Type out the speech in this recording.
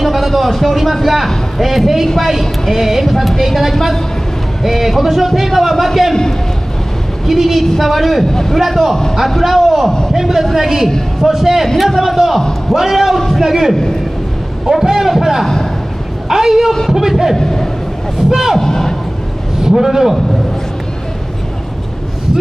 の方としておりますが、精一杯、演舞させていただきます。今年のテーマは魔剣。日々に伝わる裏と悪らを剣舞でつなぎ、そして皆様と我らをつなぐ岡山から愛を込めて、さあ、それでは。